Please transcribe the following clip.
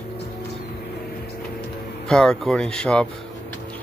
Powder coating shop.